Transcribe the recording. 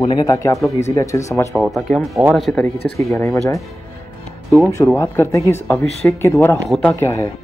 बोलेंगे ताकि आप लोग इजीली अच्छे से समझ पाओ, ताकि हम और अच्छे तरीके से इसकी गहराई में जाएं। तो हम शुरुआत करते हैं कि इस अभिषेक के द्वारा होता क्या है।